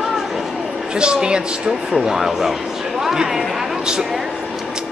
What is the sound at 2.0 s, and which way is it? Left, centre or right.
Speech, centre.